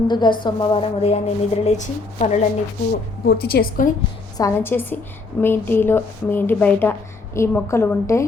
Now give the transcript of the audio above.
ముందుగా సోమవారం ఉదయాన్నే నిద్రలేచి పనులన్నీ పూర్తి చేసుకొని స్నానం చేసి మీ ఇంటి బయట ఈ మొక్కలు ఉంటే.